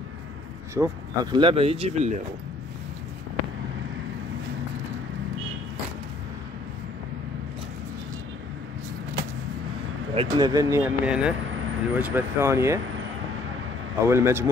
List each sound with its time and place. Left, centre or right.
0.7 s speech: centre
10.1 s speech: centre
14.0 s speech: centre